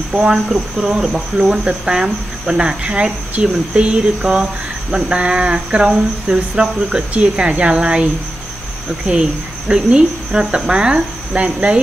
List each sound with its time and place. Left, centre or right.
0.1 s speech: centre